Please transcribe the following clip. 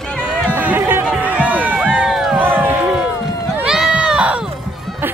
No!